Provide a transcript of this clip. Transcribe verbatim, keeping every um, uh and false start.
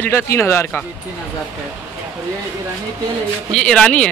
Litre तीन हज़ार का। तीन हज़ार का है। और ये ईरानी तेल है, ये ईरानी है।